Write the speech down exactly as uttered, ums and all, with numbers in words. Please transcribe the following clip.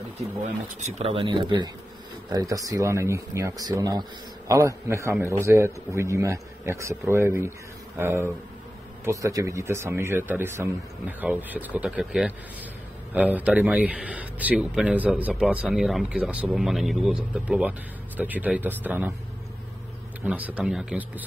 Tady ty dvoje moc připravený nebyly. Tady ta síla není nějak silná, ale nechám je rozjet, uvidíme, jak se projeví. V podstatě vidíte sami, že tady jsem nechal všecko tak, jak je. Tady mají tři úplně zaplácané rámky zásobama, není důvod zateplovat, stačí tady ta strana. Ona se tam nějakým způsobem